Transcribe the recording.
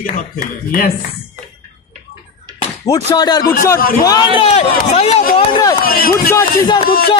के साथ खेल रहे हैं। Yes. Good shot यार, good shot. Boundary सही है, boundary. Good shot Caesar, good shot.